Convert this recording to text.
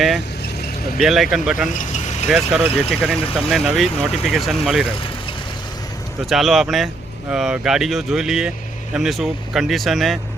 Bell icon button press કરો, જેથી કરીને તમને નવી નોટિફિકેશન મળી રહે. તો ચાલો, આપણે ગાડીઓ જોઈ લઈએ, એમની શું કન્ડિશન છે.